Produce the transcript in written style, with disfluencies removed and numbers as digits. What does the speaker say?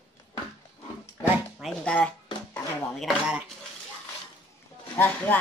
Đây, máy chúng ta đây. Tạm thời bỏ mấy cái này ra này. Đây,